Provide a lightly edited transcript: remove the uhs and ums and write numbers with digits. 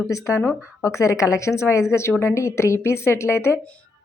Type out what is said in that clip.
చూపిస్తాను. ఒకసారి కలెక్షన్స్ వైజ్గా చూడండి. ఈ 3 పీస్ సెట్లు అయితే.